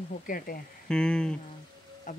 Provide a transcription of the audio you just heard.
होके हटे हैं। अब।